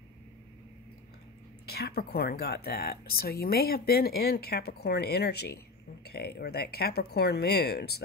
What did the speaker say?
Capricorn got that. So you may have been in Capricorn energy, okay, or that Capricorn moon. So